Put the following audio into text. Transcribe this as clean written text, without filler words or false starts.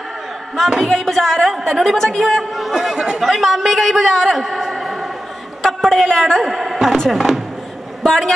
مامی گئی بازار، تینوں نہیں پتہ کی ہویا؟ بھئی مامی گئی بازار کپڑے لین۔ اچھا۔ بانیاں۔